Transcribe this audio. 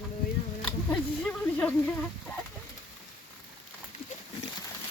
เลยอะ ไม่ใช่เรื่อง